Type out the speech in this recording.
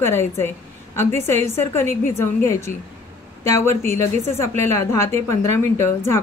करायचं आहे. अगदी सैलसर कणिक भिजवून घ्यायची. त्यावरती लगेचच आपल्याला 10 ते 15 मिनिटं झाकून.